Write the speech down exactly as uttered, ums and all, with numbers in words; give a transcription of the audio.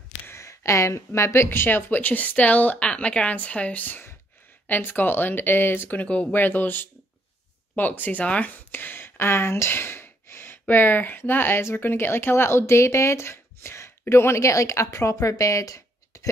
Um, my bookshelf, which is still at my grand's house in Scotland, is gonna go where those boxes are. And where that is, we're gonna get like a little day bed. We don't want to get like a proper bed to put